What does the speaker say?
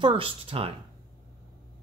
First time.